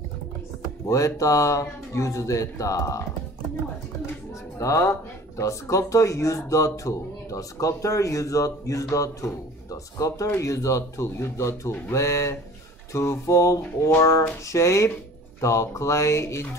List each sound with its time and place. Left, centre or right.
0.8 s speech: left
4.6 s speech: left